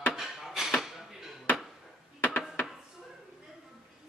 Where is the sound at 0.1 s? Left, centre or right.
Centre.